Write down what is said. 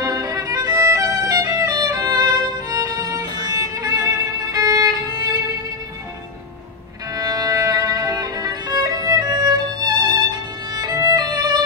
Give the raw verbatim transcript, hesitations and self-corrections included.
(no speech)